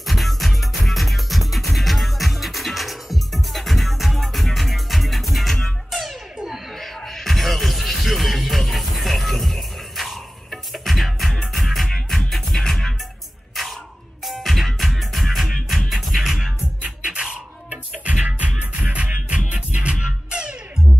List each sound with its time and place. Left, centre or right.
0.0 s music: centre
13.5 s a sound: centre
14.2 s music: centre
17.6 s music: right